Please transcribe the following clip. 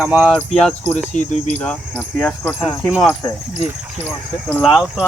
আমার পেঁয়াজ করেছি 2 বিঘা। হ্যাঁ, পেঁয়াজ করছেন, হ্যাঁ। সিমও আছে? জি, সিম আছে। তো লাউ তো।